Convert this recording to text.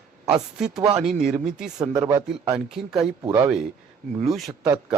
अस्तित्व आणि निर्मिती संदर्भातील आणखीन काही पुरावे मिळू शकतात का?